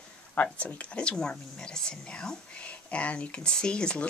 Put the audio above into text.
All right, so we got his worming medicine now, and you can see his little